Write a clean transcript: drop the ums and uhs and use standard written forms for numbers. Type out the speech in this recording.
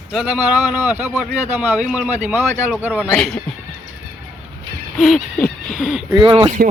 જો તમારો આવો નવો સપોર્ટ રહ્યો તો તમારા વિમલમાંથી માવા ચાલુ કરવાના. વિમલમાંથી.